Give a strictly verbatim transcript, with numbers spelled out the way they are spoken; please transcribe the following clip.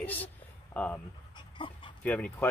Um, if you have any questions,